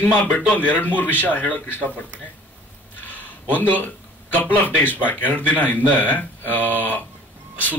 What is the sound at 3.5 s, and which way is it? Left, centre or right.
Speech, left.